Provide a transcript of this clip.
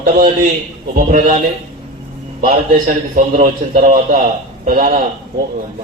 మొట్టమొదటి ఉప ప్రధాని, భారతదేశానికి స్వతంత్రం వచ్చిన తర్వాత ప్రధాన.